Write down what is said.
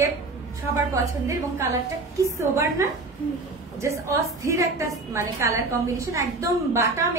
সবার পছন্দের। এবং কালারটা কি সোবার না, জাস্ট অস্থির একটা মানে কালার কম্বিনেশন, একদম বাটা।